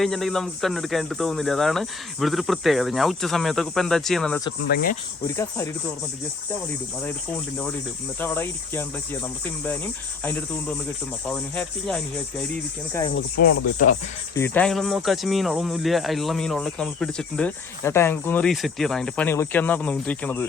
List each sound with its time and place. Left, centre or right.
0.0 s speech: centre
4.7 s speech: left
5.2 s speech: centre
8.2 s speech: centre
11.3 s speech: centre
13.4 s speech: left
14.3 s speech: centre